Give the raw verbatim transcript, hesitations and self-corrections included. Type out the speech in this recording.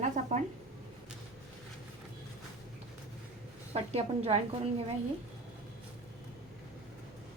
यालाच आपण पट्टी आपण जॉईन करून घेऊया ही.